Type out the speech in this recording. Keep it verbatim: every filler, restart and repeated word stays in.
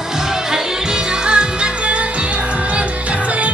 流行りの音楽。